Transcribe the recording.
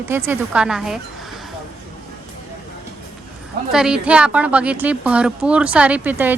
इथेच हे दुकान आहे. तर इथे आपण बघितली भरपूर सारी पितळेची.